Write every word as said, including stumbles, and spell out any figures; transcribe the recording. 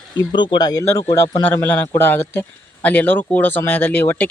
ಇಬ್ಬರು ಕೂಡ ಎಲ್ಲರೂ ಕೂಡ ಪುನರ್ಮಿಲನ ಕೂಡ ಆಗುತ್ತೆ. ಅಲ್ಲಿ ಎಲ್ಲರೂ ಕೂಡೋ ಸಮಯದಲ್ಲಿ ಹೊಟ್ಟೆ.